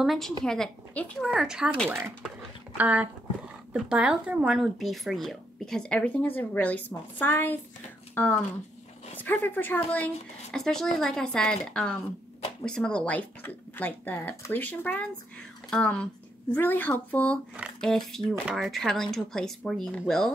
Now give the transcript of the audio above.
I'll mention here that if you are a traveler, the Biotherm one would be for you because everything is a really small size. It's perfect for traveling, especially like I said, with some of the the pollution brands. Really helpful if you are traveling to a place where you will